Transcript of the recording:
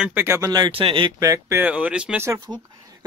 Front पे cabin lights हैं, एक बैक पे है, और इसमें सिर्फ हुक।